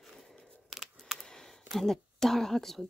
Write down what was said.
And the dogs would